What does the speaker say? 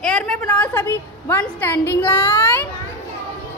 Air में बनाओ सभी। One standing line.